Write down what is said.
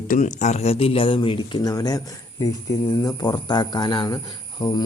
അർഹതയില്ലാതെ മേടിക്കുന്നവരെ ലിസ്റ്റിൽ നിന്ന് പുറത്താക്കാനാണ്.